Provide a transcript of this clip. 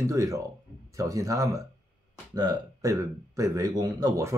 对手，挑衅他们，那被围攻，那我说。